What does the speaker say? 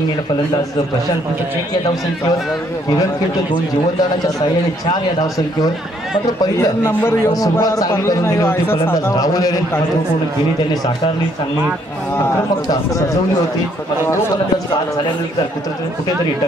फलंदाज प्रशांत 1 या धावसंख्येवर, किरण खेळतो 2 जीवनदानाच्या साह्याने 4 या धावसंख्येवर. मात्र पहिलं सुरुवात चांगली करून दिली होती फलंदाज राहुल याने, महत्वपूर्ण केली त्यांनी, साकारली चांगली आक्रमकता सजवली होती. मात्र तो फलंदाज बाद झाल्यानंतर कुठेतरी.